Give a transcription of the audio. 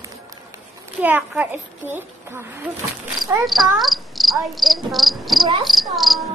Checker stick. Ito? Ay, ito. Presto.